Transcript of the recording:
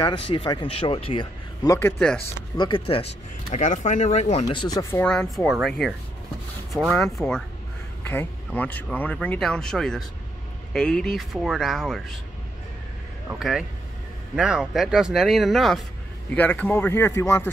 Gotta see if I can show it to you. Look at this. Look at this. I gotta find the right one. This is a 4-on-4 right here. 4-on-4. Okay. I want to bring you down and show you this. $84. Okay. Now, that ain't enough. You gotta come over here if you want the